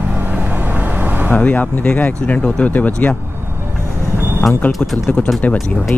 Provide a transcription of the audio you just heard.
अभी आपने देखा एक्सीडेंट होते होते बच गया, अंकल को चलते को चलते बच गए भाई।